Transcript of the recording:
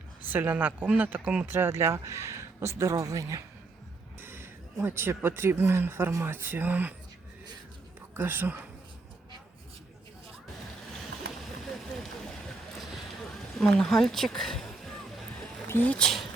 Соляна комната, кому треба для оздоровлення. От ще потрібну інформацію вам покажу. Мангальчик, піч.